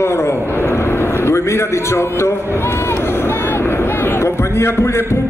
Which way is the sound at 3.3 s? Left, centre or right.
Left.